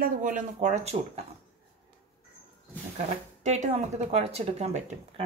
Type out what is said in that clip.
അതുപോലെ ഒന്ന് കുഴച്ചു കൊടുക്കണം. കറക്റ്റായിട്ട് നമുക്കിത് കുഴച്ചെടുക്കാൻ പറ്റും.